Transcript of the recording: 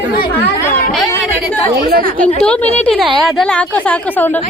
ಇನ್ 2 minute ಇದೆ, ಅದೆಲ್ಲ ಹಾಕೋ ಸಾಕು ಸೌಂಡ್.